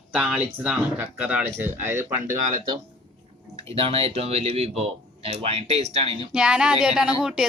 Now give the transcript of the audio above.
താളിച്ചതാണ്, കക്ക താളിച്ചത്. അതായത് പണ്ട് കാലത്ത് ഇതാണ് ഏറ്റവും വലിയ വിഭവം. ഭയങ്കര ടേസ്റ്റാണ്. ഞാൻ ആദ്യമായിട്ടാണ് കൂട്ടിയത്.